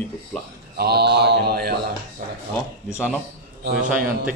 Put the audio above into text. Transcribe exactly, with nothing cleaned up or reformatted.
Need to plug. The car cannot plug. Oh, yeah lah, correct. Oh, this one, no? So this one you want to take.